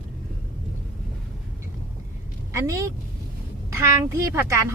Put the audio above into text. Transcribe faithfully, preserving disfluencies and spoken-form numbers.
อันนี้ทางที่ผักกาด